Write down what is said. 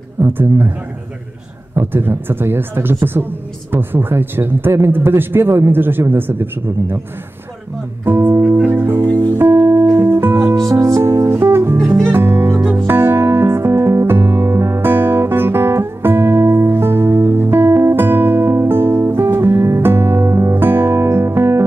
O tym, co to jest. Także posłuchajcie. To ja będę śpiewał i w międzyczasie będę sobie przypominał.